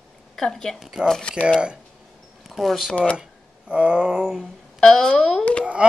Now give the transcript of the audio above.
Copycat. Copycat. Corsola. Oh. Oh.